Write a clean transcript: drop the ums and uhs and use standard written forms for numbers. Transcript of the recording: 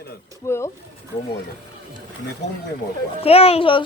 뭐요? 뭐 먹을래? 근데 소금구이 먹을 거야. 그냥 저.